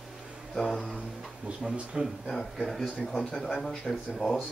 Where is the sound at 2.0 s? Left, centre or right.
Right.